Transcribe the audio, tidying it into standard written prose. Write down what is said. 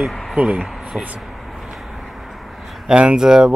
Cooling. Yes. And